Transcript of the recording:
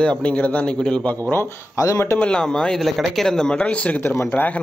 அப்படிங்கிறத இன்றைக்கி வீடியோவில் பார்க்க போகிறோம். அது மட்டும் இல்லாமல் இதில் கிடைக்கிற அந்த மெடல்ஸ் இருக்குது தெரியுமா, டிராகன்.